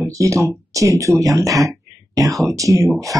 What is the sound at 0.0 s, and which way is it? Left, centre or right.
Speech, right.